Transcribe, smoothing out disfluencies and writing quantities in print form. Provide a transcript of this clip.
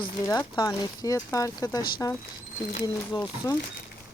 Lira tane fiyatı arkadaşlar. Bilginiz olsun.